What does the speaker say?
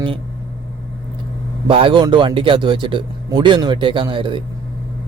Bag കൊണ്ട് വണ്ടിക്കകത്ത് വെച്ചിട്ട് മുടിയൊന്ന് വെട്ടിയേക്കാന്ന് കരുതി.